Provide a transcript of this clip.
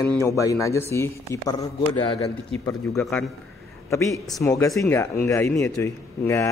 Nyobain aja sih kiper, gue udah ganti kiper juga kan. Tapi semoga sih nggak ini ya cuy, nggak.